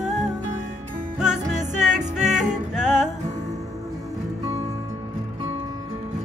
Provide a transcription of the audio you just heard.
Puts me 6 feet down.